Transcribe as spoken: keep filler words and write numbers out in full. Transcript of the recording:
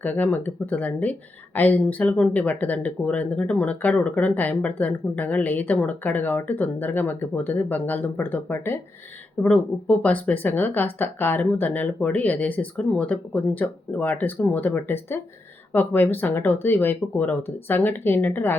చక్కగా మగ్గిపోతుందండి. ఐదు నిమిషాల కొంటే పట్టదండి కూర. ఎందుకంటే మునక్కాడ ఉడకడం టైం పడుతుంది అనుకుంటాం కానీ లేత మునక్కాడ కాబట్టి తొందరగా మగ్గిపోతుంది బంగాళదుంపటితో పాటే. ఇప్పుడు ఉప్పు పసుపు వేసాం కదా, కాస్త కారము ధనియాల పొడి అది వేసేసుకొని మూత కొంచెం వాటర్ వేసుకొని మూత పెట్టేస్తే ఒకవైపు సంగటి అవుతుంది, ఈ వైపు కూర అవుతుంది. సంగటికి ఏంటంటే రాగి.